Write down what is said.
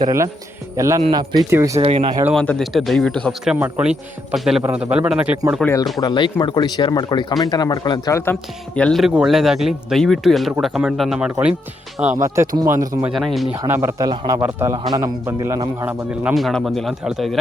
ಎಲ್ಲ ನನ್ನ ಪ್ರೀತಿಯ ವಿಷಯಗಳಿಗೆ ನಾನು ಹೇಳುವಂಥದ್ದಿಷ್ಟೇ. ದಯವಿಟ್ಟು ಸಬ್ಸ್ಕ್ರೈಬ್ ಮಾಡ್ಕೊಳ್ಳಿ, ಪಕ್ಕದಲ್ಲಿ ಬರುವಂಥ ಬೆಲ್ ಬಟನ್ನ ಕ್ಲಿಕ್ ಮಾಡ್ಕೊಳ್ಳಿ, ಎಲ್ಲರೂ ಕೂಡ ಲೈಕ್ ಮಾಡ್ಕೊಳ್ಳಿ, ಶೇರ್ ಮಾಡ್ಕೊಳ್ಳಿ, ಕಮೆಂಟನ್ನು ಮಾಡ್ಕೊಳ್ಳಿ ಅಂತ ಹೇಳ್ತಾ ಎಲ್ರಿಗೂ ಒಳ್ಳೇದಾಗಲಿ. ದಯವಿಟ್ಟು ಎಲ್ಲರೂ ಕೂಡ ಕಮೆಂಟನ್ನು ಮಾಡ್ಕೊಳ್ಳಿ. ಮತ್ತು ತುಂಬ ಅಂದರೆ ತುಂಬ ಜನ ಇಲ್ಲಿ ಹಣ ಬರ್ತಾಯಿಲ್ಲ, ಹಣ ಬರ್ತಾಯಿಲ್ಲ, ಹಣ ನಮ್ಗೆ ಬಂದಿಲ್ಲ, ನಮ್ಗೆ ಹಣ ಬಂದಿಲ್ಲ, ನಮ್ಗೆ ಹಣ ಬಂದಿಲ್ಲ ಅಂತ ಹೇಳ್ತಾ ಇದ್ದೀರಾ.